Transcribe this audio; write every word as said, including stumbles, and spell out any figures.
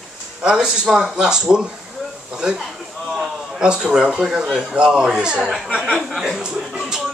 Uh, this is my last one, I think. That's come round quick, hasn't it? Oh, yes, sir.